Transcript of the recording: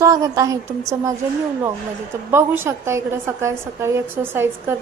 स्वागत आहे तुमचं माझ्या न्यू व्लॉगमध्ये. तर बघू शकता, इकडं सकाळी सकाळी एक्सरसाइज.